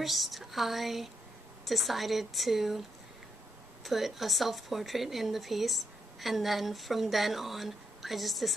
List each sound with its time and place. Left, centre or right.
0.0 s speech: centre
3.8 s speech: centre